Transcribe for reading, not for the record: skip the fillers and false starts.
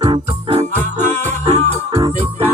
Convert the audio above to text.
(no speech)